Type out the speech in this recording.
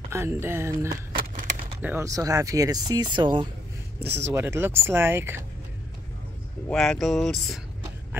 And then they also have here the seesaw. This is what it looks like. Waggles.